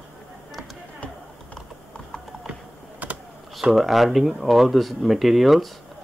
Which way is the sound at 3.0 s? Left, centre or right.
Right.